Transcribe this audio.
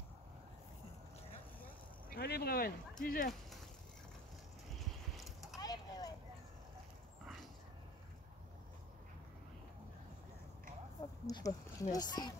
Allez, Brewen, tu gères. Hop, bouge pas.